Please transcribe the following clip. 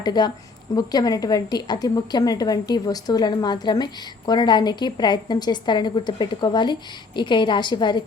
ముఖ్యమైనటువంటి అతి ముఖ్యమైనటువంటి వస్తువులను మాత్రమే కొనడానికి ప్రయత్నం చేస్తారని గుర్తుపెట్టుకోవాలి. ఇక ఈ రాశి వారికి.